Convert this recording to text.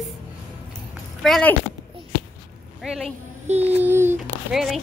Really? Really? Really?